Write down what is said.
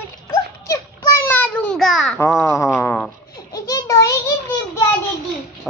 उसको चप्पल मारूंगा। हाँ हाँ हाँ। इसे दोई की दिव्या दीदी।